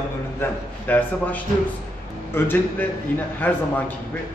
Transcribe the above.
Önünden derse başlıyoruz. Öncelikle yine her zamanki gibi.